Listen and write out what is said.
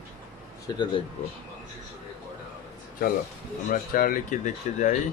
সেটা দেখব। চলো আমরা চার্লিকে দেখতে যাই।